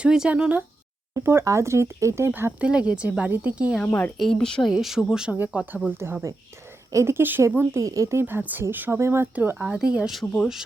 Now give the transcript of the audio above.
কিছুই জানো না। এরপর আদ্রিত এটাই ভাবতে লাগে যে বাড়িতে গিয়ে আমার এই বিষয়ে শুভর সঙ্গে কথা বলতে হবে। এদিকে সেবন্তী এটাই ভাবছে সবেমাত্র আদি আর শুভর।